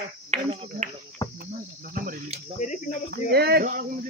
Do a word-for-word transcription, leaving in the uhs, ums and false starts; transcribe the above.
एक।